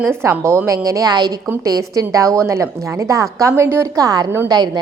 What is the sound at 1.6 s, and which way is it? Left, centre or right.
A woman's voice, right.